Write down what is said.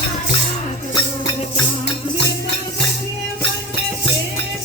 રાખજો. પાંચમે પગથિયે મને પ્રેમ.